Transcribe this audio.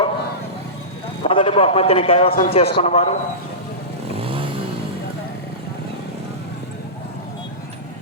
మొదటి బహుమతిని కైవసం చేసుకున్నవారు.